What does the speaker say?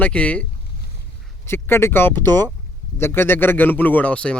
మనకి చిక్కటి కాపుతో దగ్గర దగ్గర గనుపులు కూడా వస్తాయి.